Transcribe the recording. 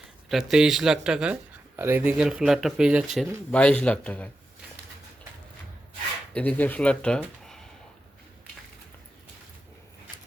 এটা 23 লাখ টাকায়। আর এদিকের ফ্ল্যাটটা পেয়ে যাচ্ছেন 22 লাখ টাকায়। এদিকের ফ্ল্যাটটা।